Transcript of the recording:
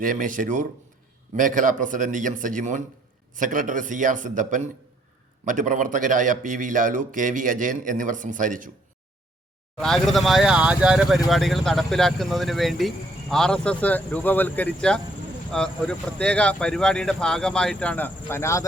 രമേശ് അരൂർ, മേഖലാ president M Sajimon, secretary CR Siddappan, മറ്റു പ്രവർത്തകരായ PV Lalu, KV Ajayan എന്നിവർ സംസാരിച്ചു. പ്രാകൃതമായ ആചാര പരിപാടികൾ നടപ്പിലാക്കുന്നതിന് വേണ്ടി RSS രൂപവൽക്കരിച്ച ഒരു പ്രത്യേക പരിപാടിയുടെ ഭാഗമായിട്ടാണ് സനാതന.